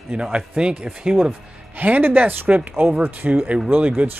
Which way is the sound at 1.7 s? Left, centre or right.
Right.